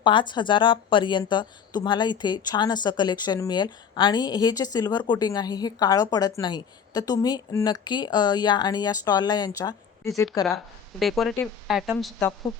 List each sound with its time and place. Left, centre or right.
0.0 s a woman's voice: centre
11.0 s speech: centre